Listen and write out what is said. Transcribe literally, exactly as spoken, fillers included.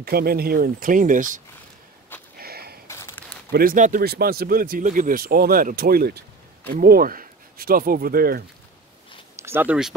Come in here and clean this. But it's not the responsibility. Look at this, all that, a toilet and more stuff over there. It's not the responsibility.